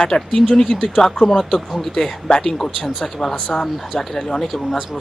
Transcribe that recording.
Batter তিনজনই কিন্তু একটু আক্রমণাত্মক ভঙ্গিতে ব্যাটিং করছেন, সাকিব আল হাসান, জাকের আলী অনিক এবং নাজমুল।